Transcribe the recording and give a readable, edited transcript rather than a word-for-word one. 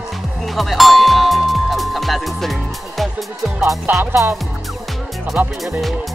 พุ่งเข้าไปอ่อยครับทำตาซึ้ง สามคำสำหรับผู้หญิงคนนี้